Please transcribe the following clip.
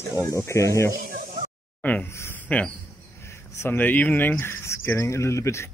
All okay here. Yeah. Sunday evening, it's getting a little bit